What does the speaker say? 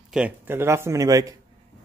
Okay, got it off the mini bike.